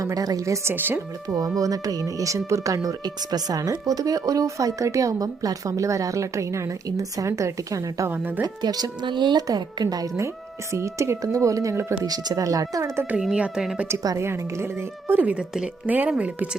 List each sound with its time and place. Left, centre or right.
0.0 s a woman's voice: right
1.3 s speech: right
8.1 s speech: right
8.6 s speech: right
9.0 s speech: right
9.5 s speech: right
10.2 s speech: right
12.0 s speech: right
13.3 s speech: centre
14.2 s a woman's voice: right; by 16.5 s centre